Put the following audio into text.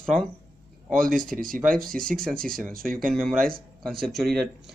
From all these three, C5, C6 and C7. So you can memorize conceptually that.